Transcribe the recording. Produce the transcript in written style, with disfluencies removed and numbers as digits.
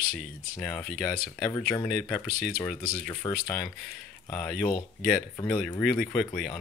Seeds. Now, if you guys have ever germinated pepper seeds or this is your first time, you'll get familiar really quickly on